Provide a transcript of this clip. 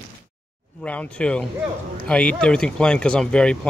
Round two. I eat everything plain because I'm very plain.